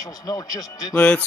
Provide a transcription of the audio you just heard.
No, just didn't. Let's